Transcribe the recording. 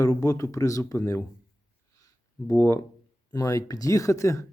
Роботу призупинив, бо мають під'їхати.